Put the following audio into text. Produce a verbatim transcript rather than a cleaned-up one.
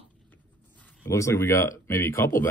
It looks like we got maybe a couple